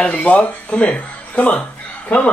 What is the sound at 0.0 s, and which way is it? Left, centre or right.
Speech, left.